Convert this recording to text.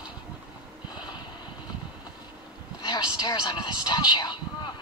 There are stairs under this statue.